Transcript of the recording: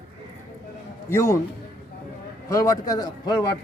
येऊन फळवाट.